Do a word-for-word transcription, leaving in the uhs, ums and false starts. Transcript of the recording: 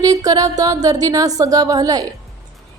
કરાવતા દર્દીના સગા વહાલાએ.